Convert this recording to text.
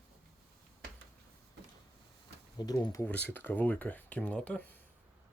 На другому поверсі така велика кімната.